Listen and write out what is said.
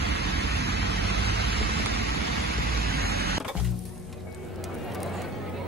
(no speech)